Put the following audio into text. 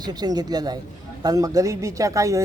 शिक्षण घेतलेलं आहे, कारण मग गरिबीच्या काही.